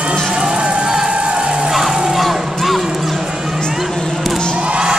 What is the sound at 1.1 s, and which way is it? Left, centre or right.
Music, right.